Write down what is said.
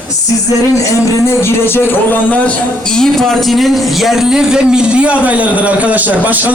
Sizlerin emrine girecek olanlar İyi Parti'nin yerli ve milli adaylarıdır arkadaşlar. Başka.